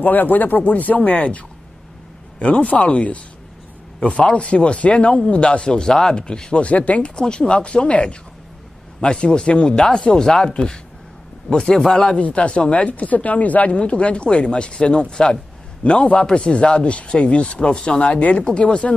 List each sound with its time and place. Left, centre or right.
0.0 s speech: left; by 6.6 s centre
6.6 s speech: left
7.2 s a man's voice: left
12.2 s speech: left
13.7 s speech: left
18.0 s speech: left